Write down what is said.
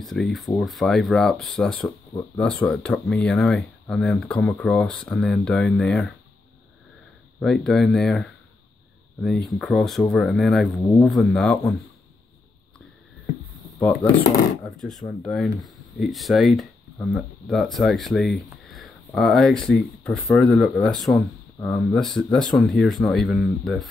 3, 4, 5 wraps. That's what it took me anyway. And then come across and then down there, right down there, and then you can cross over, and then I've woven that one. But this one I've just went down each side, and that's actually, I actually prefer the look of this one. This one here is not even the